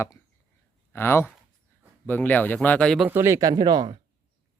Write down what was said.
เอา เบิ่งแล้วจากหน้อยก็จะเบิ่งตัวเลขกันพี่น้อง